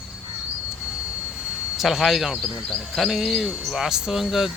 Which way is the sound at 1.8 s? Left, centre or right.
Centre.